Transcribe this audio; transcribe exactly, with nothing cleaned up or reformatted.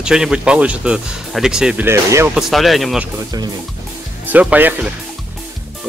Что-нибудь получит от Алексея Беляева. Я его подставляю немножко, но тем не менее. Все, поехали.